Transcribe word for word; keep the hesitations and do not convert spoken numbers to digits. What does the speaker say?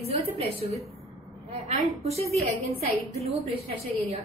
Exerts a pressure and pushes the egg inside the low pressure area.